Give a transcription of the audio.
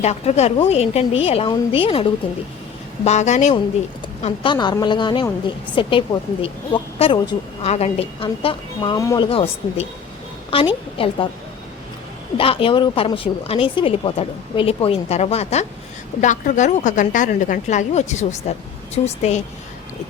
Doctor గారు ఏంటండి ఎలా ఉంది అని అడుగుతుంది. బాగానే ఉంది, అంతా నార్మల్గానే ఉంది, సెట్ అయిపోతుంది, ఒక్కరోజు ఆగండి, అంతా మామూలుగా వస్తుంది అని వెళ్తారు. ఎవరు? పరమశివుడు అనేసి వెళ్ళిపోతాడు. వెళ్ళిపోయిన తర్వాత డాక్టర్ గారు ఒక గంట 2 గంటలాగి వచ్చి చూస్తారు. చూస్తే